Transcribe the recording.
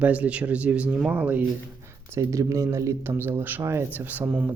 Безліч разів знімали, і цей дрібний наліт там залишається в самому.